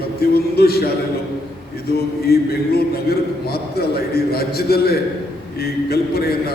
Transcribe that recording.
ಪ್ರತಿಯೊಂದು ಶಾಲೆಯಲ್ಲೂ ಇದು ಈ ಬೆಂಗಳೂರು ನಗರಕ್ಕೆ ಮಾತ್ರ ಅಲ್ಲ, ಇಡೀ ರಾಜ್ಯದಲ್ಲೇ ಈ ಕಲ್ಪನೆಯನ್ನು.